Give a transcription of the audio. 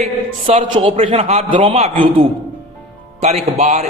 Search operation હાથ ધરવામાં આવ્યું હતું. તારીખ 12.